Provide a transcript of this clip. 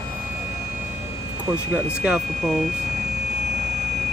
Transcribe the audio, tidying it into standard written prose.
Of course, you got the scaffold poles.